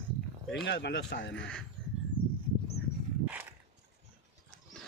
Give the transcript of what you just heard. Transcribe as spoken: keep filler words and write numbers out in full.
ఏం కాదు, మళ్ళీ వస్తుంది.